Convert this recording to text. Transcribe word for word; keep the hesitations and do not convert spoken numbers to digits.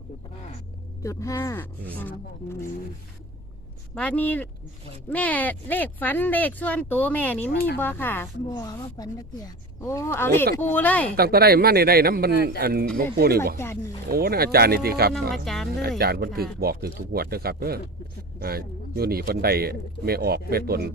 จุดห้า อืม บาดนี้แม่เลขฝันเลขส่วนตัวแม่นี่มีบ่ค่ะ บ่ว่าฝันตะเกีย โอ้เอาเลขปูเลย ตั้งแต่ได้มาในได้นะมันอันหลวงปู่นี่บ่ อาจารย์นี่ โอ้นะอาจารย์นี่ติครับ โอ้นำอาจารย์เลย อาจารย์เพิ่นถือบอกถือทุกงวดเด้อครับเด้ออ่าอยู่นี่เพิ่นได้แม่ออกแม่ตน